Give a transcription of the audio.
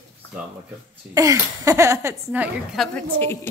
It's not my cup of tea. It's not your cup of tea.